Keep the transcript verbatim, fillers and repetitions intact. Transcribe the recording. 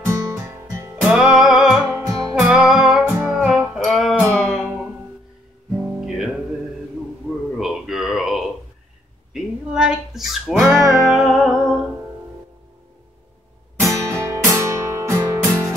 Oh, oh, oh. Give it a whirl, girl. Be like the squirrel.